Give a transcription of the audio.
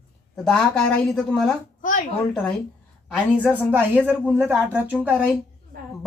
तर 10 काय राहील इथं तुम्हाला? व्होल्ट. व्होल्ट राहील. आणि जर समजा हे जर गुणलं तर 18 चुंग काय राहील?